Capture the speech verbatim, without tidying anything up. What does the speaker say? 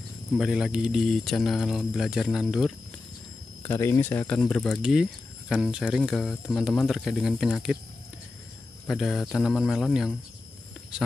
Kembali lagi di channel Belajar Nandur. Kali ini saya akan berbagi, akan sharing ke teman-teman terkait dengan penyakit pada tanaman melon yang